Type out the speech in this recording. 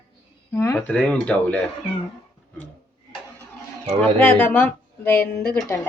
പത്തര മിനിറ്റ് ആവൂലേ? പ്രഥമൻ വെന്ത് കിട്ടണ്ടേ.